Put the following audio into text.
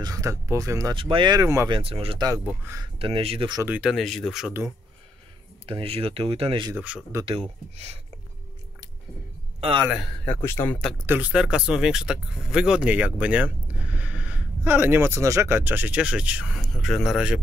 Że tak powiem, znaczy bajerów ma więcej, może tak, bo ten jeździ do przodu i ten jeździ do przodu. Ten jeździ do tyłu i ten jeździ do tyłu. Ale jakoś tam tak te lusterka są większe, tak wygodniej jakby, nie? Ale nie ma co narzekać, trzeba się cieszyć. Także na razie.